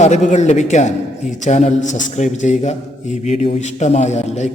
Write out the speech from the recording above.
അറിവുകൾ ലഭിക്കാൻ ഈ ചാനൽ സബ്സ്ക്രൈബ് ചെയ്യുക. ഈ വീഡിയോ ഇഷ്ടമായാൽ ലൈക്ക്.